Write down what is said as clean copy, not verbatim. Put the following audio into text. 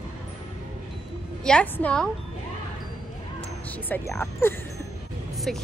Yes, no? She said yeah. So.